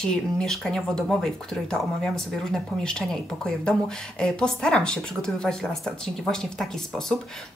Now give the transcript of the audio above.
Mieszkaniowo-domowej, w której to omawiamy sobie różne pomieszczenia i pokoje w domu. Postaram się przygotowywać dla Was te odcinki właśnie w taki sposób.